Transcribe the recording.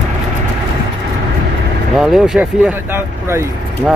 Valeu, chefia. Tá por aí.